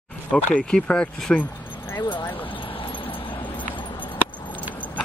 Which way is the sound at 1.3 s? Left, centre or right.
Left.